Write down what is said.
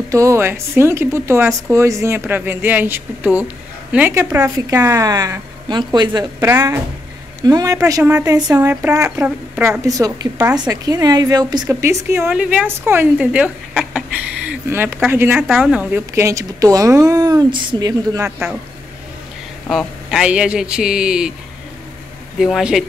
Botou, é assim que botou as coisinhas pra vender, a gente botou. Não é que é pra ficar uma coisa pra... Não é pra chamar atenção, é pra pessoa que passa aqui, né? Aí vê o pisca-pisca e olha e vê as coisas, entendeu? Não é por causa de Natal não, viu? Porque a gente botou antes mesmo do Natal. Ó, aí a gente deu uma ajeitada.